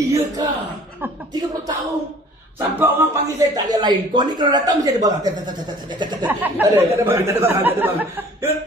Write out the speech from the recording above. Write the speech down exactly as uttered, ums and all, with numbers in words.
Ya kah? tiga puluh tahun. Sampai orang panggil saya tak ada lain. Kau ni kalau datang mesti ada barang. Tak, tak, tak, tak, tak, tak, tak, tak. Tak ada, tak ada barang, tak ada barang, tak ada barang. Ya?